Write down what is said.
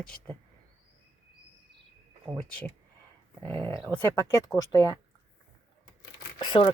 Бачите? Очі. Оцей пакет коштує 40.